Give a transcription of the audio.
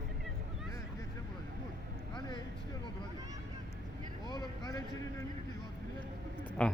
Gel, gel sen vuracaksın. Vur. Kaleye içine doldur hadi. Oğlum kalecinin önünü ki. Bak, direğe. Ah.